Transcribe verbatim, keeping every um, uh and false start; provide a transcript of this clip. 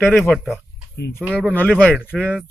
Tariff वाडटा. So you have to nullify it.